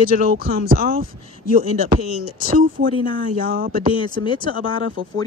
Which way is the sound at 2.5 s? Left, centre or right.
Right.